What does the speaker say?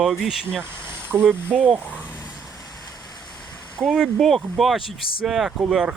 Благовіщення, коли Бог бачить все, коли